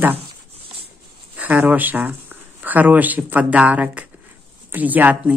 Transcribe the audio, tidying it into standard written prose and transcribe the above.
Да, хороший подарок, приятный.